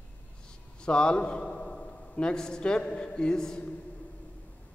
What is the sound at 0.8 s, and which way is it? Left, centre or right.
A man's voice, centre.